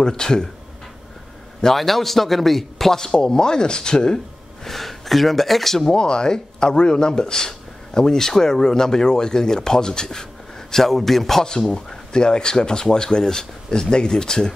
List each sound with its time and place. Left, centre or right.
0.0 s speech: left
1.8 s speech: centre
3.0 s speech: left
4.6 s speech: centre
5.9 s speech: left
10.7 s a man's voice: centre
12.1 s speech: left